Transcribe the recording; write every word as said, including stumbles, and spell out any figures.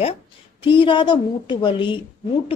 தீராத மூட்டு வலி, மூட்டு.